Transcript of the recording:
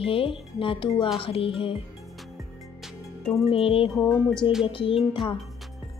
है ना तू आखिरी है। तुम मेरे हो मुझे यकीन था।